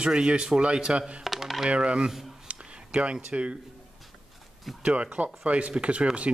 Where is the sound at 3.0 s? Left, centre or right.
Right.